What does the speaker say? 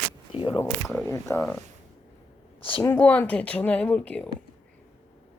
네, 여러분, 그럼 일단 친구한테 전화해 볼게요.